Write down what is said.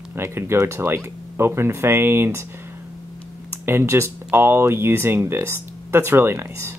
And I could go to like OpenFeint and just all using this. That's really nice.